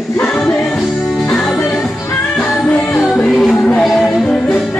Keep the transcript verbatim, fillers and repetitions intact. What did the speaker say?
I will, I will, I will be ready.